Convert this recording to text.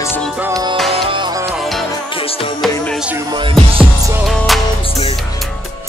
Some dog. Catch the maintenance, you might need some snake.